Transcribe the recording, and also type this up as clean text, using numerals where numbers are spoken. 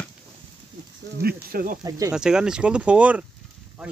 Necha Qachon nechik bo'ldi, повар?